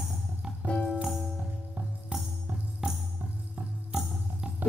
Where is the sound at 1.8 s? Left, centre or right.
Right.